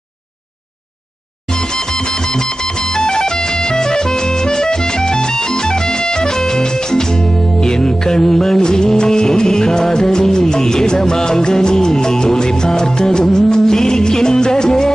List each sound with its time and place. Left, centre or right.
2.3 s music: centre